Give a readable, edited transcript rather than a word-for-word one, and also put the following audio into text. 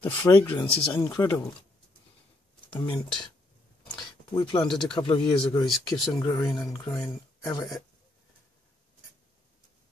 The fragrance is incredible. The mint. We planted a couple of years ago. It keeps on growing and growing ever.